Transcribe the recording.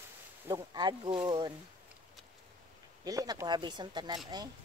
Lungagon. Dili na ko harveston tanan eh.